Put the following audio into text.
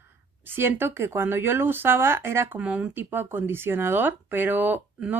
Siento que cuando yo lo usaba era como un tipo acondicionador, pero no.